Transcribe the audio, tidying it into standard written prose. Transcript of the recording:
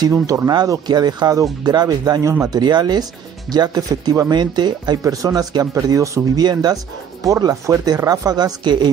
Sido un tornado que ha dejado graves daños materiales, ya que efectivamente hay personas que han perdido sus viviendas por las fuertes ráfagas que